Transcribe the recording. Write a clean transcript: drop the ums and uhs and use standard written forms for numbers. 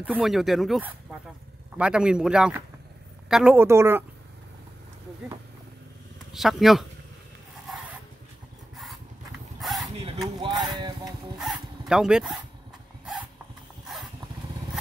Chú mua nhiều tiền không chú? 300.000 một con dao. Cắt lỗ ô tô luôn ạ. Sắc nhá. Cháu không biết.